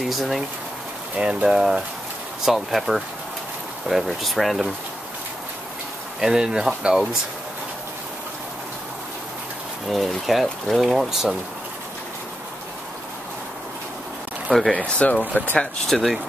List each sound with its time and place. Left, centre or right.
0.0 s speech: centre
1.1 s speech: centre
6.2 s speech: centre
9.8 s speech: centre
14.7 s speech: left
15.9 s speech: centre